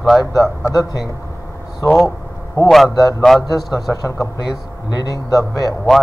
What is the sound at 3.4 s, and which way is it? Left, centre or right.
Speech, left.